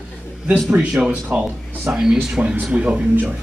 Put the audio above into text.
This pre-show is called Siamese Twins. We hope you enjoy.